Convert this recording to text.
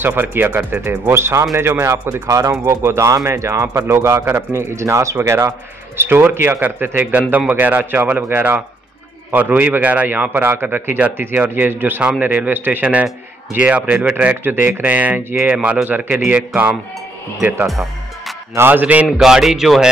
सफ़र किया करते थे। वो सामने जो मैं आपको दिखा रहा हूँ वो गोदाम है, जहाँ पर लोग आकर अपनी इजनास वगैरह स्टोर किया करते थे। गंदम वगैरह, चावल वगैरह और रुई वगैरह यहाँ पर आकर रखी जाती थी। और ये जो सामने रेलवे स्टेशन है, ये आप रेलवे ट्रैक जो देख रहे हैं, ये मालो ज़र के लिए काम देता था। नाजरीन, गाड़ी जो है।